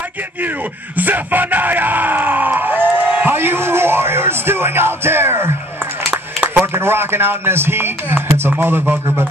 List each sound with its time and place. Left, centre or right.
0.9 s speech: right
6.6 s speech: right